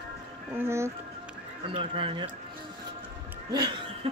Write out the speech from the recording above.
Mm-hmm. I'm not trying it.